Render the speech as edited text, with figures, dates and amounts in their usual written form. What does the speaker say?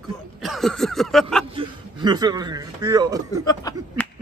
No se resistió.